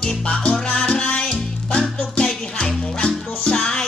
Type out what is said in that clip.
Ipaoraray, bantog kay dihay murag lusay.